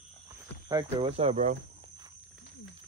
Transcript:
Hector, what's up, bro?